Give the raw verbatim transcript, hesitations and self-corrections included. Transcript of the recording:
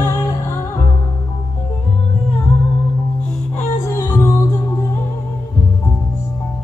Oh, here we are, as in olden days.